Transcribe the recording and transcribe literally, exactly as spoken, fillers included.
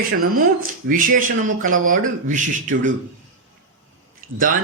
విశేషణము విశేషణము కలవాడు విశిష్టుడు. దాని.